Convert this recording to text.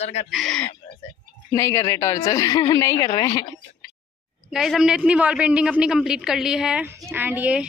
नहीं कर रहे टॉर्चर, नहीं कर रहे हैं। गाइस हमने इतनी वॉल पेंटिंग अपनी कंप्लीट कर ली है एंड ये।